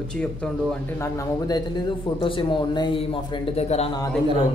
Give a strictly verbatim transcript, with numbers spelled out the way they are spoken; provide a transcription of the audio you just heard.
వచ్చి చెప్తుండు అంటే నాకు నమ్మబుద్ధి అయితే లేదు. ఫొటోస్ ఏమో ఉన్నాయి మా ఫ్రెండ్ దగ్గర, నా దగ్గర.